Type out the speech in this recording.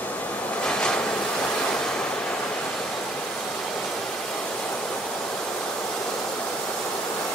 (no speech)